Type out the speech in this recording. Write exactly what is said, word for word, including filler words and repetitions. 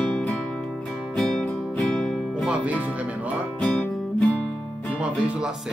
Uma vez o Ré menor e uma vez o Lá.